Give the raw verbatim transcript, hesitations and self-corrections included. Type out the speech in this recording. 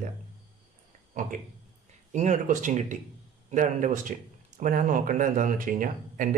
Okay, ഇങ്ങനൊരു question കിട്ടി. ഇതാണ് എന്റെ ക്വസ്റ്റ്യൻ. അപ്പോൾ ഞാൻ നോക്കേണ്ടത് എന്താണെന്ന് വെച്ച് കഴിഞ്ഞാൽ എന്റെ.